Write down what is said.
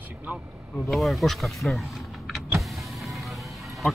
Сигнал. Ну давай окошко откроем.